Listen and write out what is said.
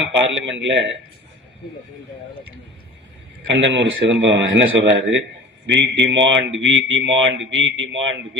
பார்லிமெண்ட்ல கண்டனூர் சிதம்பரம் என்ன சொல்றாரு? We demand, we demand, we demand.